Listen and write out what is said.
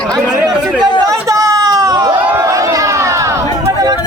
Govinda!